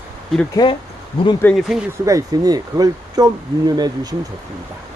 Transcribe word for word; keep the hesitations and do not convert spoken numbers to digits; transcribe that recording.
이렇게 무름병이 생길 수가 있으니 그걸 좀 유념해 주시면 좋습니다.